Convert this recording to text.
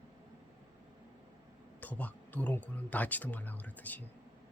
도박, 노름꾼은 낳지도 말라고 그랬듯이.